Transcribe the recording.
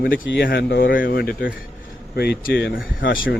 Key hand over ചെയ്യാൻ വേണ്ടിയിട്ട് wait ചെയ്യണം ഹാഷിമിന്റെ.